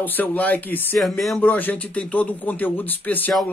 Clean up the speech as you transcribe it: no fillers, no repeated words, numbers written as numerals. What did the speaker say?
O seu like e ser membro, a gente tem todo um conteúdo especial.